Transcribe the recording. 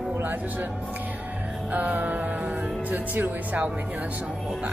录了，就是，就记录一下我每天的生活吧。